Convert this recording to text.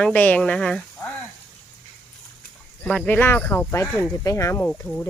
างแดงนะคะ บัดเวลาเข้าไปพุ่นสิไปหาหม่องถู